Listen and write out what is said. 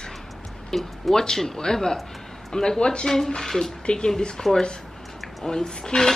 Watching, whatever. I'm like watching to taking this course on